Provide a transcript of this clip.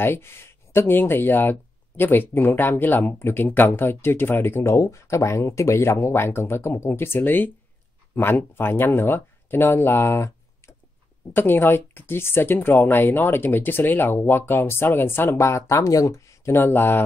Tất nhiên thì cái việc dung lượng RAM chỉ là một điều kiện cần thôi, chứ chưa phải là điều kiện đủ. Các bạn, thiết bị di động của các bạn cần phải có một con chip xử lý mạnh và nhanh nữa. Cho nên là tất nhiên thôi, chiếc C9 Pro này nó được trang bị chip xử lý là Qualcomm Snapdragon 653 8 nhân, cho nên là.